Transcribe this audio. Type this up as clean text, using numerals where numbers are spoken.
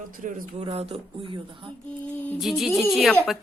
Oturuyoruz. Buğra da uyuyor daha. Cici cici yap bak.